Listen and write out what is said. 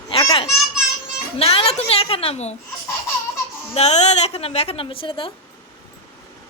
একা না না, তুমি একা নামো। দাদা দাদা, একা নামো, একা নামো, ছেড়ে দাও।